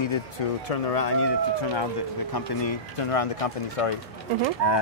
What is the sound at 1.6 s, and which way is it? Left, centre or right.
Speech, left.